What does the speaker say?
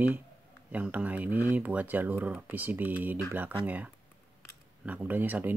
Yang tengah ini buat jalur PCB di belakang ya. Nah, kemudian yang satu ini.